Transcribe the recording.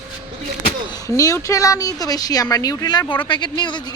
Nutella নিই তো বেশি আমরা, নিউটেলার বড় প্যাকেট নিই ওদের।